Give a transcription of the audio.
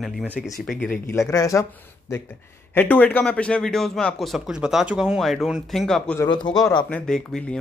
नली में से किसी पे गिरेगी, लग रहा है ऐसा, देखते हैं। Head to head का मैं पिछले वीडियोस में आपको सब कुछ बता चुका हूँ, I don't think आपको ज़रूरत होगा और आपने देख भी लिए।